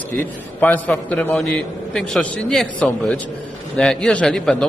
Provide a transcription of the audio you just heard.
Państwa, w którym oni w większości nie chcą być, jeżeli będą.